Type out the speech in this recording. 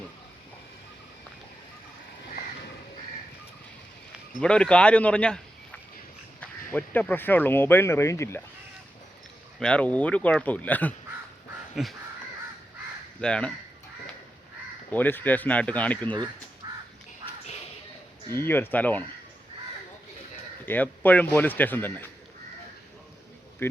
ഇവിടെ ഒരു കാര്യം എന്ന് പറഞ്ഞാൽ ഒറ്റ പ്രശ്നമുള്ളൂ, മൊബൈലിന് റേഞ്ചില്ല, വേറെ ഒരു കുഴപ്പമില്ല. ഇതാണ് പോലീസ് സ്റ്റേഷനായിട്ട് കാണിക്കുന്നത്. ഈ ഒരു സ്ഥലമാണ് എപ്പോഴും പോലീസ് സ്റ്റേഷൻ തന്നെ.